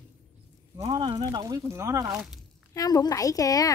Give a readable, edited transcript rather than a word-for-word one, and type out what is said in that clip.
Ngó nó đâu biết mình ngó nó đâu. Không đụng đậy kìa.